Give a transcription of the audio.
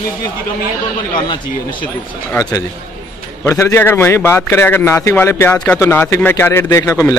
20 की कमी है तो उनको निकालना चाहिए निश्चित रूप से। अच्छा जी। और सर जी अगर वहीं बात करें अगर नासिक वाले प्याज का, तो नासिक में क्या रेट देखने को मिला?